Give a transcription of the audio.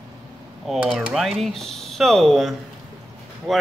Alrighty, so what